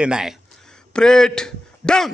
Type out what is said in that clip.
नाही. Parade down.